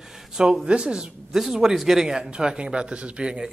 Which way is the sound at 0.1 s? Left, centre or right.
Centre.